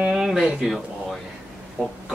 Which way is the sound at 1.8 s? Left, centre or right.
Centre.